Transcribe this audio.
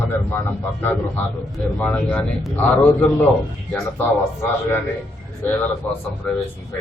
నిర్మాణం, పక్కా గృహాలు నిర్మాణం గాని, ఆ రోజుల్లో జనతా వస్త్రాలు గాని పేదల కోసం ప్రవేశపెట్టిన.